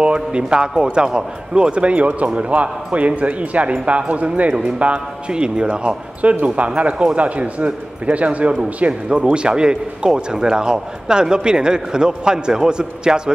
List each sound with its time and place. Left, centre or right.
0.0 s a man's voice: right
5.3 s a man's voice: right
9.1 s a man's voice: right